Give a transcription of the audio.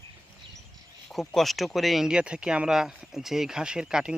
খুব কষ্ট করে ইন্ডিয়া থেকে আমরা যে ঘাসের কাটিং।